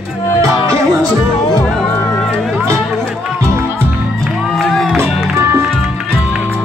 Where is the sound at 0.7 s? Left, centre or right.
Right.